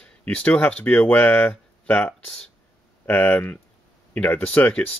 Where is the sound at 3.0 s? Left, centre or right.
Left.